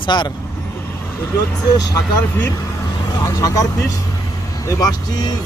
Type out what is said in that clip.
Sir, এটি হচ্ছে সাকার ফিশ। এই মাছটি।